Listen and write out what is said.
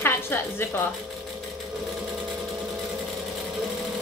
Catch that zipper.